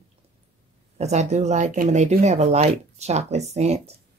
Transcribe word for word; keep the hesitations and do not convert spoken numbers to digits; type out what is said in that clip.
'Cause I do like them, and they do have a light chocolate scent.